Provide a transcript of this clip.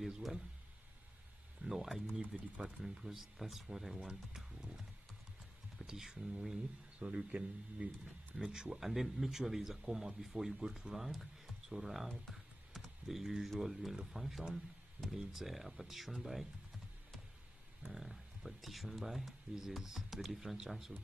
As well. No, I need the department because that's what I want to partition with, so you can make sure, and then make sure there is a comma before you go to rank. So rank, the usual window function, needs a partition by. This is the different chunks of